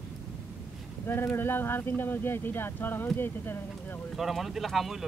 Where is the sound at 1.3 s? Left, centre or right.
Left.